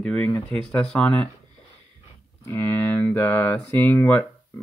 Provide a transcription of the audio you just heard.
Doing a taste test on it and seeing what